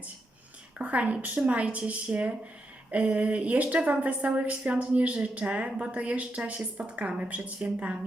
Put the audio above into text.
Kochani, trzymajcie się. Jeszcze Wam wesołych świąt nie życzę, bo to jeszcze się spotkamy przed świętami.